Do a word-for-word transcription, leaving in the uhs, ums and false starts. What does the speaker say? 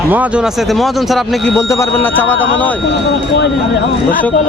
মহাজন আছে, তো মহাজন স্যার আপনি কি বলতে পারবেন না চাওয়া দাম নয়? দর্শক।